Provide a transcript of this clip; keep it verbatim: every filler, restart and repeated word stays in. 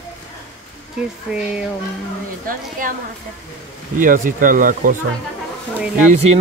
Qué feo. Entonces, ¿qué vamos a hacer? Y así está la cosa. Y si